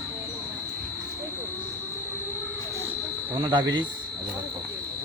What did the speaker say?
Tokona diabetes abo.